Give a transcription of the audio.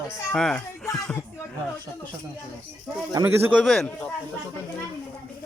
হ্যাঁ, আপনি কিছু কইবেন?